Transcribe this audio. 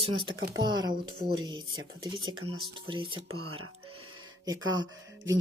У нас така пара утворюється. Подивіться, яка в нас утворюється пара, яка.